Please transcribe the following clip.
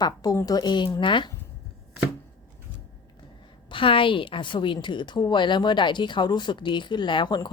ปรับปรุงตัวเองนะ ไพ่อัศวินถือถ้วย และเมื่อใดที่เขารู้สึกดีขึ้นแล้วคน